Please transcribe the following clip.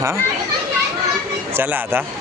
हां, चला आता.